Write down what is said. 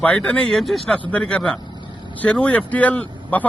బయటనే ఏం చేసినా సుందరీకరణ చెరువు FTL buffer.